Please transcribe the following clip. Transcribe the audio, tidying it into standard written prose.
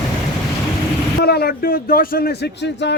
లడ్డు దోషుల్ని శిక్షించాలి.